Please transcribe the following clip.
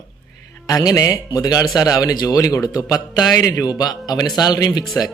അങ്ങനെ മുതുകാട് സാർ അവന് ജോലി കൊടുത്തു. 10,000 രൂപ അവന് സാലറിയും ഫിക്സ് ആക്കി.